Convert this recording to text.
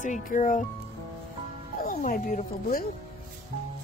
Sweet girl. Hello, my beautiful blue.